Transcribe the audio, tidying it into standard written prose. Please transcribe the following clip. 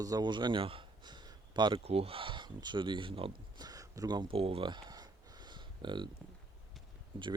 Założenia parku, czyli no, drugą połowę XIX.